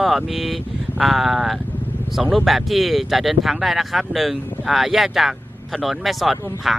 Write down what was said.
มี สองรูปแบบที่จะเดินทางได้นะครับหนึ่งแยกจากถนนแม่สอดอุ้มผาง